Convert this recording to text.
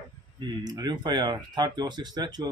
Rimfire 3006 te chuan.